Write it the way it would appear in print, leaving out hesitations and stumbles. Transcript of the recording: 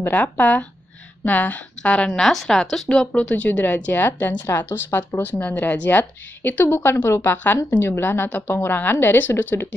Berapa? Nah, karena 127 derajat dan 149 derajat itu bukan merupakan penjumlahan atau pengurangan dari sudut-sudut di